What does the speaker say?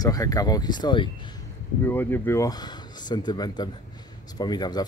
Trochę kawał historii. Było, nie było, z sentymentem wspominam zawsze.